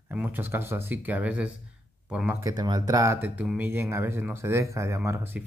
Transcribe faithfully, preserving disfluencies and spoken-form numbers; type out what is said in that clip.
Hay muchos casos así que a veces, por más que te maltrate, te humillen, a veces no se deja de amar así.